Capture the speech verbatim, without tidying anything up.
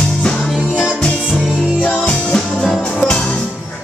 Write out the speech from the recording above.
Tommy, I can see you're gonna find.